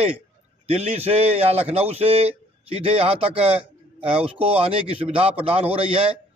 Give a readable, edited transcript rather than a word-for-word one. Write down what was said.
दिल्ली से या लखनऊ से सीधे यहाँ तक उसको आने की सुविधा प्रदान हो रही है।